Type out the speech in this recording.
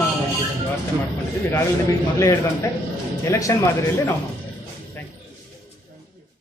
ವ್ಯವಸ್ಥೆ ಮಾಡ್ಕೊಂಡಿದ್ದೀವಿ. ಈಗಾಗಲೇ ನಿಮಗೆ ಮೊದಲೇ ಹೇಳಿದಂತೆ ಎಲೆಕ್ಷನ್ ಮಾದರಿಯಲ್ಲಿ ನಾವು ಮಾಡ್ತೀವಿ. Thank you.